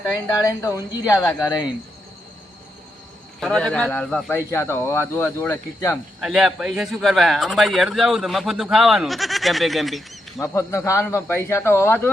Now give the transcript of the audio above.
ત્રણ દાડે તો ઊંઘી રહ્યા હતા ઘરે ઈન. લાલબા, પૈસા તો હોવા જોવા જોડે ખીચામ. અલ્યા, પૈસા શું કરવા? અંબાજી હેડ જાવું તો મફતનું ખાવાનું કેમ્પે કેમ્પે. મફત નું ખાવાનું, પણ પૈસા તો હોવા જોઈએ.